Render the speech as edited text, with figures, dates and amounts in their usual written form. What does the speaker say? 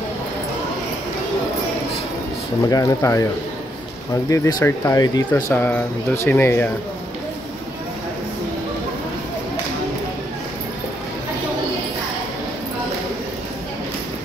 So mag-ano tayo? Magdi-dessert tayo dito sa Dulcinea.